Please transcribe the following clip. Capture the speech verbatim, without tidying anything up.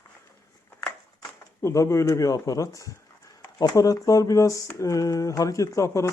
Bu da böyle bir aparat. Aparatlar biraz e, hareketli aparat.